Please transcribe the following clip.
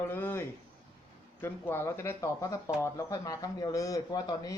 เลย จนกว่าเราจะได้ต่อพาสปอร์ตเราค่อยมาครั้งเดียวเลย เพราะว่าตอนนี้